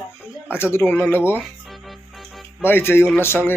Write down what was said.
আচ্ছা, দুটো ওড়না নেবো ভাই, এই ওড়নার সঙ্গে।